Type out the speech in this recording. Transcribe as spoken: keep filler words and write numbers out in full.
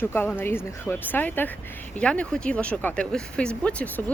Шукала на різних вебсайтах. Я не хотіла шукати в Фейсбуці, особливо.